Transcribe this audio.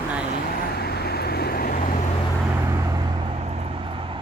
ไหนนะครับ